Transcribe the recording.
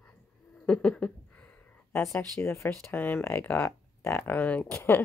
That's actually the first time I got that on